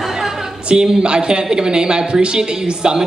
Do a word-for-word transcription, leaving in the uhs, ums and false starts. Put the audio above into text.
Team, I can't think of a name. I appreciate that you summoned.